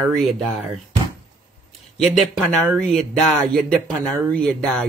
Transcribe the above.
Radar. You dep on a radar. You dep on a radar.